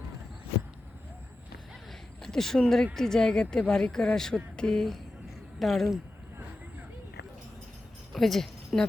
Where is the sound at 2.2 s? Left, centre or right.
Centre.